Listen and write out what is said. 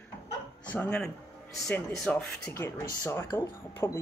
So I'm going to send this off to get recycled. I'll probably